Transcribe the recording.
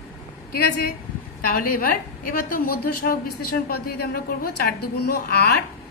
ঠিক আছে, তাহলে এবার তো মধ্য সহগ বিশ্লেষণ পদ্ধতিতে আমরা করব। 4 দুগুণ 8।